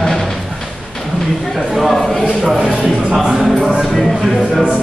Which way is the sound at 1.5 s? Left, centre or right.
Centre.